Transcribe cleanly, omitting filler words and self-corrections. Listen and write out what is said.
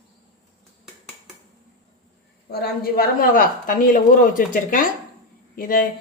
ஒரு 5 வரமிளகா தண்ணியில் ஊற வச்சு வச்சுருக்கேன். இதை.